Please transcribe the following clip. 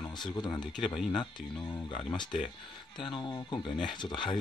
することができればいいなっていうのがありまして、で、今回ね、ちょっと